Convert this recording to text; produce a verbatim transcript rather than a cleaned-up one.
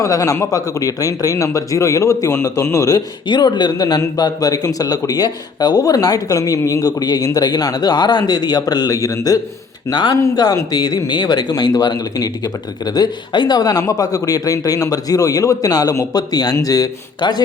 ஐந்தாவதாக நம்ம பார்க்கக்கூடிய train train number zero எழுபத்தி ஒன்று தொண்ணூறு ஈரோட்டிலிருந்து தன்பாத் வரைக்கும் செல்லக்கூடிய அஹ், ஒவ்வொரு ஞாயிற்றுக்கிழமையும் இயங்கக்கூடிய இந்த ரயிலானது ஆறாம் தேதி ஏப்ரலில் இருந்து நான்காம் தேதி மே வரைக்கும் ஐந்து வாரங்களுக்கு நீட்டிக்கப்பட்டிருக்கிறது. ஐந்தாவதாக நம்ம பார்க்கக்கூடிய train train number zero எழுபத்தி நாலு முப்பத்தி அஞ்சு. காஜே.